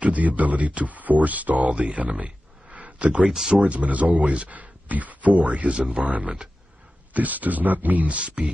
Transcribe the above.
The ability to forestall the enemy. The great swordsman is always before his environment. This does not mean speed.